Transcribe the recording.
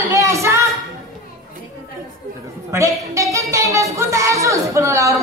Nu-i așa? De când te-ai născut ai ajuns până la urmă.